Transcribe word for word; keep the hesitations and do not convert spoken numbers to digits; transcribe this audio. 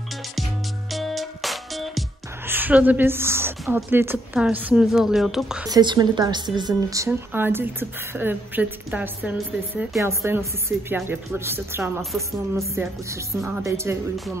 Şurada biz adli tıp dersimizi alıyorduk. Seçmeli dersi bizim için. Acil tıp e, pratik derslerimizde ise bir hastaya nasıl C P R yapılır, işte travma hastasına nasıl yaklaşırsın, A B C uygulaması.